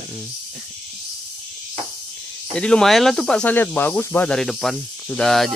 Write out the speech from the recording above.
Jadi lumayan lah tuh Pak, saya lihat bagus bah dari depan. Sudah.